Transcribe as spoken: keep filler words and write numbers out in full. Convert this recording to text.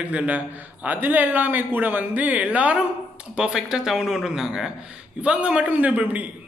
இருக்குதுல்ல, அதில் எல்லாமே கூட வந்து எல்லாரும் பர்ஃபெக்டாக தவண்டு கொண்டு இருந்தாங்க. இவங்க மட்டும் இந்த இப்படி.